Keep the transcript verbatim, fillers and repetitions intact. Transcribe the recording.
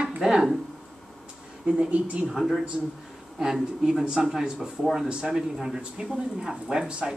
Then, in the eighteen hundreds and, and even sometimes before in the seventeen hundreds, people didn't have websites.